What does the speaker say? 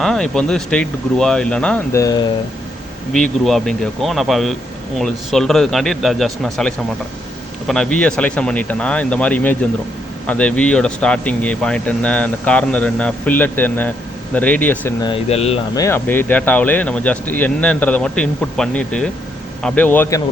இப்போ வந்து ஸ்ட்ரெயிட் குருவா இல்லைனா இந்த வி குருவா அப்படின்னு கேட்கும். நான் இப்போ உங்களுக்கு சொல்கிறதுக்காண்டி ஜஸ்ட் நான் செலெக்ஷன் பண்ணுறேன். இப்போ நான் வியை செலெக்ஷன் பண்ணிட்டேன்னா இந்த மாதிரி இமேஜ் வந்துடும். அந்த வியோட ஸ்டார்டிங்கு பாயிண்ட் என்ன, அந்த கார்னர் என்ன, ஃபில்லட் என்ன, இந்த ரேடியஸ் என்ன, இது எல்லாமே அப்படியே டேட்டாவிலே நம்ம ஜஸ்ட் என்னன்றதை மட்டும் இன்புட் பண்ணிவிட்டு அப்படியே ஓகேன்னு.